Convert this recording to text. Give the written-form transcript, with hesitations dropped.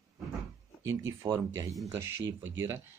इनकी फॉर्म क्या है, इनका शेप वगैरह।